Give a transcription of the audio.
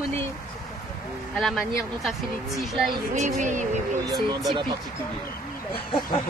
Koné à la manière dont t'as fait les tiges là, il est typique. Oui, oui, oui, oui. C'est typique.